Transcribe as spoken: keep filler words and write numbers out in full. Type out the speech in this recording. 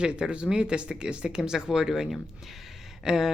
Жити, розумієте, з, таки, з таким захворюванням.